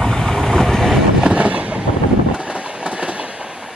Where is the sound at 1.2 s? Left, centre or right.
Right.